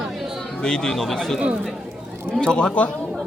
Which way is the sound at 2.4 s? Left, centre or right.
Centre.